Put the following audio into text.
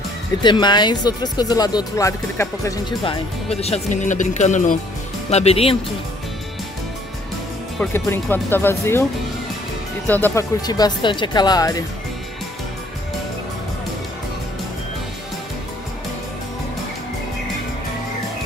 E tem mais outras coisas lá do outro lado que daqui a pouco a gente vai. Eu vou deixar as meninas brincando no labirinto, porque por enquanto tá vazio. Então dá pra curtir bastante aquela área.